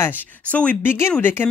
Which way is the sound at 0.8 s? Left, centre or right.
Left.